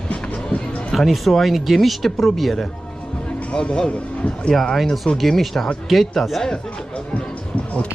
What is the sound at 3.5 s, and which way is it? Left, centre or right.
Speech, left.